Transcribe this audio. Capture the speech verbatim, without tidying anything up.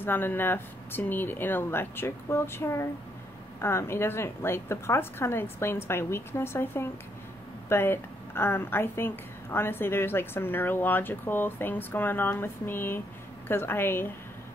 Not enough to need an electric wheelchair. Um, it doesn't, like, the P O T S kinda explains my weakness, I think, but um, I think, honestly, there's, like, some neurological things going on with me, 'cause I